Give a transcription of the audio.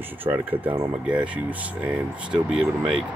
To try to cut down on my gas use and still be able to make.